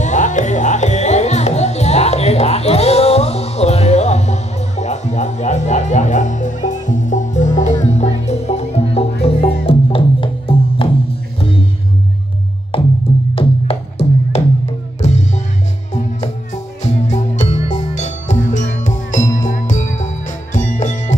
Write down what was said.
H E H E H E H E. Oh, ayo. Ya ya ya ya ya ya.